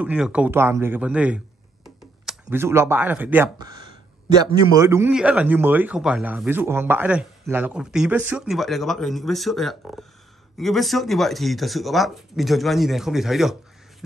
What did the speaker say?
Như là cầu toàn về cái vấn đề, ví dụ loa bãi là phải đẹp, đẹp như mới, đúng nghĩa là như mới, không phải là ví dụ hoang bãi đây là nó có tí vết xước như vậy đây các bác, đây những vết xước đây ạ. Những cái vết xước như vậy thì thật sự các bác bình thường chúng ta nhìn này không thể thấy được.